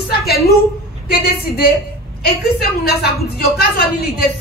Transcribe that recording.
Sa kè nou té désidé ékri sé moun-lasa pou di yo ka zò ni lidé.